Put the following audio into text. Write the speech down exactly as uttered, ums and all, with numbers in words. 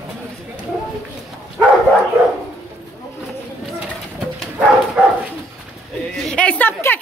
Hey, stop.